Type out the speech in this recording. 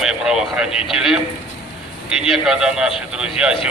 Правоохранители и некогда наши друзья.